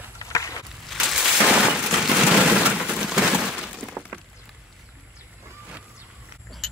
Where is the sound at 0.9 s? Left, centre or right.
Centre.